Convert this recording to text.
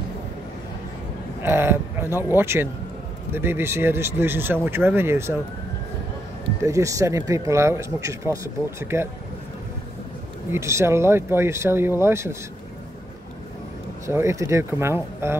are not watching. The BBC are just losing so much revenue, so they're just sending people out as much as possible to get you to sell a license, sell your license. So if they do come out,